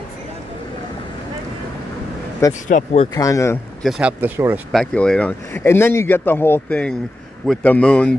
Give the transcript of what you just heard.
That's stuff we're kind of just have to sort of speculate on. And then you get the whole thing with the moon.